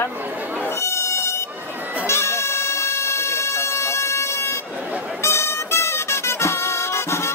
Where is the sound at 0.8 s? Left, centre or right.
Left.